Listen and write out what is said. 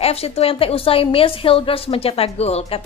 FC Twente usai Miss Hilgers mencetak gol.